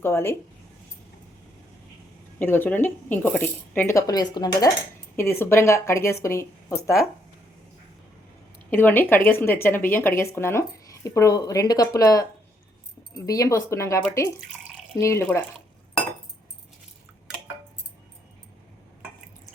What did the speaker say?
కోవాలి. ఇదిగో చూడండి, ఇంకొకటి 2 కప్పులు వేసుకున్నాం కదా. ఇది శుభ్రంగా కడిగేసుకుని వస్తా. ఇదిగోండి కడిగేసుకుని తెచ్చాను, బియ్యం కడిగేసుకున్నాను. ఇప్పుడు 2 కప్పుల బియ్యం పోసుకున్నాం కాబట్టి నీళ్లు కూడా.